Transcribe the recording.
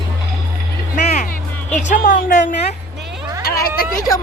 แม่ อีกชั่วโมงหนึ่งนะ อะไรตะกี้ชั่ว